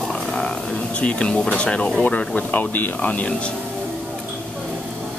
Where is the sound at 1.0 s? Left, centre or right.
Centre.